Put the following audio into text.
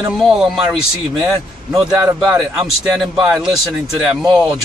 The mall on my receive, man. No doubt about it. I'm standing by listening to that mall.